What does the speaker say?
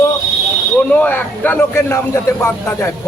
কোনো একটা লোকের নাম যাতে বাদ না যায়।